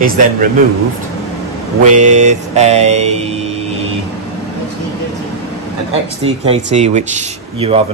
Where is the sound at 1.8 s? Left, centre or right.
Right.